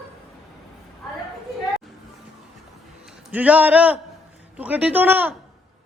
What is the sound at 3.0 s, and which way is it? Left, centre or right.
A man's voice, centre.